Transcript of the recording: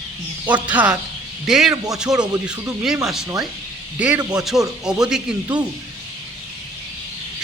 অর্থাৎ 1.5 বছর অবধি, শুধু মে মাস নয়, 1.5 বছর অবধি কিন্তু।